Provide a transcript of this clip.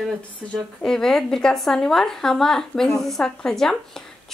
Evet, sıcak. Evet, birkaç tane var ama ben sizi saklayacağım.